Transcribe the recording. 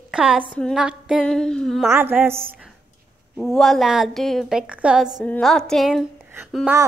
Because nothing matters what I do, because nothing matters.